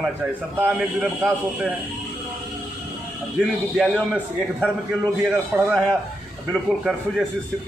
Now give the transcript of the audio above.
चाहिए। सप्ताह में एक दिन अवकाश होते हैं। अब जिन विद्यालयों में एक धर्म के लोग ही अगर पढ़ रहे हैं, बिल्कुल कर्फ्यू जैसी स्थिति।